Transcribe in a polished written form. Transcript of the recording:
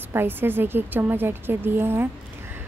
Spices एक एक चम्मच ऐड कर दिए हैं।